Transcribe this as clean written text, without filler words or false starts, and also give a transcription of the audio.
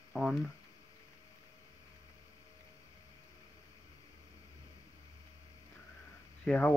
On. So yeah, how